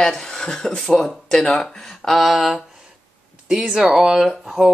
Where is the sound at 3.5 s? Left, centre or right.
Centre.